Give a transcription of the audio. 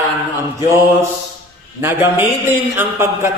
Mo ang Diyos na gamitin ang pagkatao.